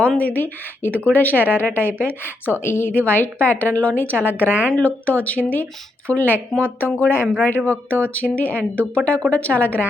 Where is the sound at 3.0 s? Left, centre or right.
Left.